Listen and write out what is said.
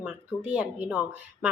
หมากทุเรียนพี่น้อง